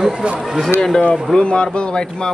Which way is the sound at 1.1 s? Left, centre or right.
Centre.